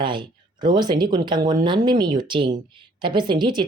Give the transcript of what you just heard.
รู้ว่าสิ่งที่คุณกังวลนั้นไม่มีอยู่จริง แต่เป็นสิ่งที่จิต